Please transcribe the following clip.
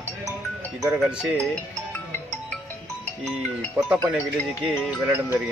ఇద్దరు కలిసి ఈ కొత్తపల్లి విలేజ్కి వెళ్ళడం జరిగింది.